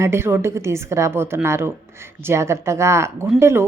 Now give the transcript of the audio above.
నడి రోడ్డుకు తీసుకురాబోతున్నారు. జాగ్రత్తగా గుండెలు.